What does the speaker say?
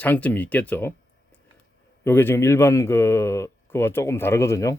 장점이 있겠죠. 요게 지금 일반 그와 조금 다르거든요.